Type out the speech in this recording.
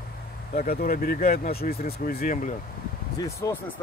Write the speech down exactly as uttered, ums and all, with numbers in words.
Та, которая оберегает нашу истринскую землю. Здесь сосны.